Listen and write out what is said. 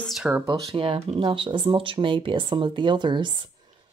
Her, but yeah, not as much maybe as some of the others.